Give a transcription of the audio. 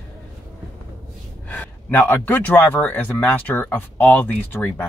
Now, a good driver is a master of all these three.